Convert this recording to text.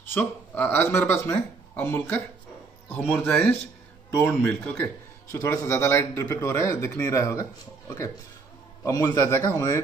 सो आज मेरे पास में अमूल का homogenised toned milk. Okay, सो थोड़ा सा ज़्यादा लाइट रिफ्लेक्ट हो रहा है, दिख नहीं रहा होगा। ओके, अमूल ताज़ा का।